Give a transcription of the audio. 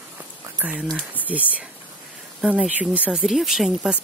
Какая она здесь. Но она еще не созревшая, не поспевшая.